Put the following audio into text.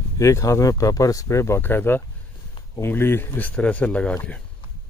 एक हाथ में पेपर स्प्रे बाकायदा उंगली इस तरह से लगा के।